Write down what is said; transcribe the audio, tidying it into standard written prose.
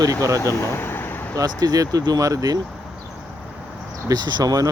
তৈরি করার জন্য। তো আজকে যেহেতু জুমার দিন, বেশি সময়।